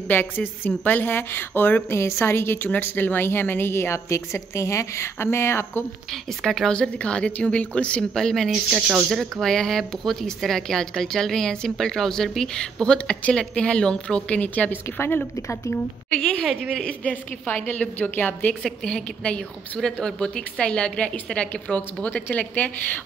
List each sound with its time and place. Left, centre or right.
0.1 s a woman's voice: left
2.0 s a woman's voice: left
6.4 s a woman's voice: centre; by 15.2 s left
16.1 s a woman's voice: centre
18.5 s a woman's voice: centre